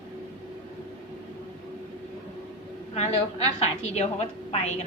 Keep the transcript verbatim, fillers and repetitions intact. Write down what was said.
มาเร็วอ้าขาทีเดียวเขาก็ไปกัน